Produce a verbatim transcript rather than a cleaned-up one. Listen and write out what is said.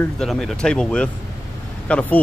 That I made a table with. Got a full